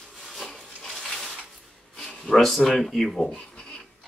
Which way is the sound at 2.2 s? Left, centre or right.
Centre.